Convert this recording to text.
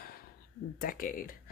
decade.